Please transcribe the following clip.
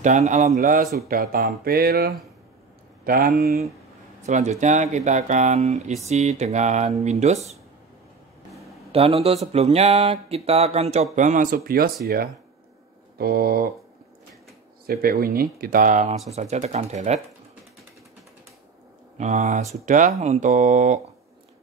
Dan alhamdulillah sudah tampil. Dan selanjutnya kita akan isi dengan Windows. Dan untuk sebelumnya kita akan coba masuk BIOS ya. Untuk CPU ini kita langsung saja tekan delete. Nah, sudah untuk.